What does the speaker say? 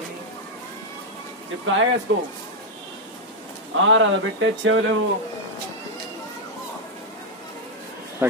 चिपकाएगा इसको। आ रहा था बेटे अच्छे वाले वो।